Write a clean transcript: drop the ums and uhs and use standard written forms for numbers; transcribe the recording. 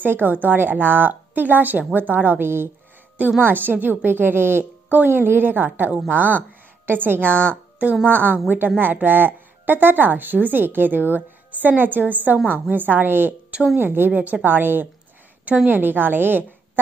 စိတ်ကုန်သွားတဲ့အလားတိလရှင်ဝတ်သွားတော့ပြီ။သူမရှင်ပြုပေးခဲ့တဲ့ကိုရင်လေးတဲ့ကတအူမှာတစ်ချိန်ကသူမအားငွေတမတ်အတွက်တသက်တာယူစီခဲ့သူစနကျိုးဆုံးမဝင်စားတဲ့ထွန်းမြင့်လေးပဲဖြစ်ပါတယ်။ထွန်းမြင့်လေးကလည်း